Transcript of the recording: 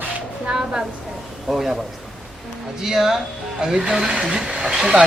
ह्या 22 तारखेला. हो, या 22. आजी या अयोध्येवरून पूजित अक्षता.